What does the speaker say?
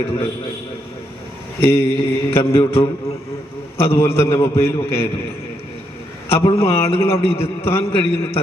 ഈ കമ്പ്യൂട്ടറും അതുപോലെ തന്നെ മൊബൈലും ഒക്കെ ആയിട്ടുണ്ട്. അപ്പോഴും ആളുകൾ അവിടെ ഇരുത്താൻ കഴിയുന്ന.